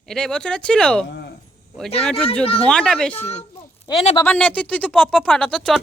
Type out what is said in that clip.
এটা এবছরের ছিল, ওই জন্য একটু ধোঁয়াটা বেশি। এ নে বাবা নে, তুই তো পপ পপ ফাটা তো চট।